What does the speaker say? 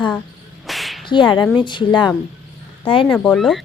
কি আরামে ছিলাম, তাই না বলো?